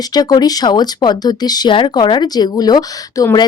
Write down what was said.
চেষ্টা করি সহজ পদ্ধতি শেয়ার করার, যেগুলো তোমরা।